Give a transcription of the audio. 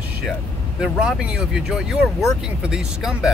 Shit. They're robbing you of your joy. You are working for these scumbags.